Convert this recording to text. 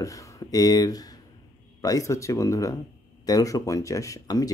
এর প্রাইস হচ্ছে বন্ধুরা 1350। আমি।